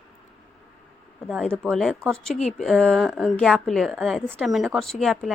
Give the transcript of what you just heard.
അതാ ഇതുപോലെ കുറച്ച് ഗ്യാപ്പിൽ, അതായത് സ്റ്റെമ്മിന്റെ കുറച്ച് ഗ്യാപ്പിൽ.